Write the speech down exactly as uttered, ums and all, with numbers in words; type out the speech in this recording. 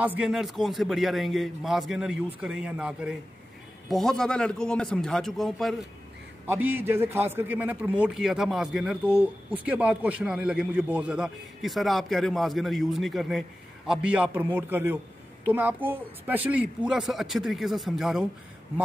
मास gainers कौन से बढ़िया रहेंगे, mass gainer use करें या ना करें। बहुत ज़्यादा लड़कों को मैं समझा चुका हूँ, पर अभी जैसे खास करके मैंने प्रमोट किया था मास गेनर, तो उसके बाद क्वेश्चन आने लगे मुझे बहुत ज़्यादा कि सर आप कह रहे हो mass gainer use नहीं करने, अब भी आप प्रमोट कर रहे हो। तो मैं आपको स्पेशली पूरा अच्छे तरीके से समझा रहा हूँ।